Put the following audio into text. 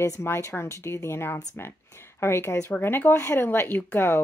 It is my turn to do the announcement. All right, guys, we're going to go ahead and let you go.